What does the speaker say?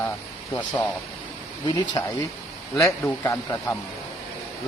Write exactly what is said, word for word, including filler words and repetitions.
ตรวจสอบ วินิจฉัยและดูการกระทำ